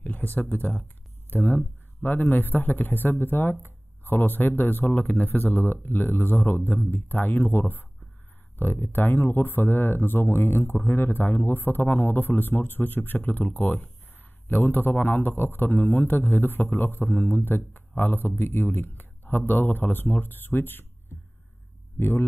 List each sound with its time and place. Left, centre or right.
0.0 s a man's voice: left
21.9 s speech: left